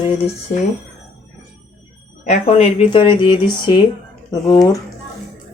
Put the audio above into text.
দিয়ে দিচ্ছি। এখন এর ভিতরে দিয়ে দিচ্ছি গুড়।